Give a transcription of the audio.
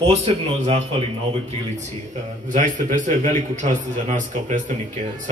Posebno zahvalim na ovoj prilici. Zaista predstavlja veliku čast za nas kao predstavnike.